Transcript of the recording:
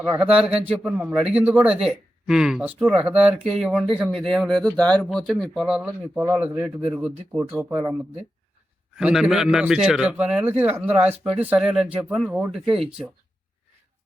రహదారికి అని చెప్పని మమ్మల్ని అడిగింది కూడా అదే. ఫస్ట్ రహదారికే ఇవ్వండి, ఇక మీదేం లేదు, దారి పోతే మీ పొలాలకు రేటు పెరుగుద్ది, ₹1 కోటి అమ్ముద్ది, మంచి రేట్లు వస్తాయని నమ్మిచ్చారు. చెప్పని వాళ్ళకి అందరూ ఆశపడి సరేలని చెప్పని రోడ్డుకే ఇచ్చాం.